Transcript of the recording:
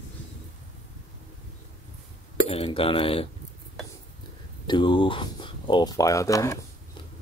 And gonna do all five of them.